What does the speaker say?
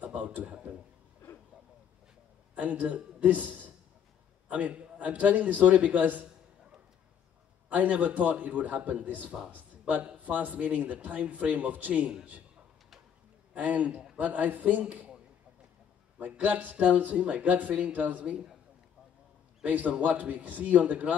About to happen. And this, I mean, I'm telling this story because I never thought it would happen this fast. But fast meaning the time frame of change. But I think my gut tells me, my gut feeling tells me, based on what we see on the ground,